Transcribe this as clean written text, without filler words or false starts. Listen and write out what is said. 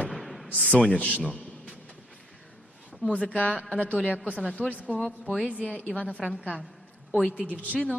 Сонячно. Музика Анатолія Кос-Анатольського, поезія Івана Франка. «Ой ти, дівчино,